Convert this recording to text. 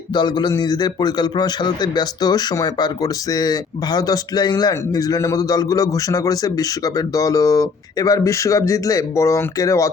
দলগুলো নিজেদের পরিকল্পনা সাজাতে ব্যস্ত সময় পার করছে। ভারত, অস্ট্রেলিয়া, ইংল্যান্ড, নিউজিল্যান্ডের মতো দলগুলো ঘোষণা করেছে বিশ্বকাপের দলও। এবার বিশ্বকাপ জিতলে বড় অঙ্কের।